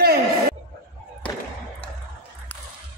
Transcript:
Tres.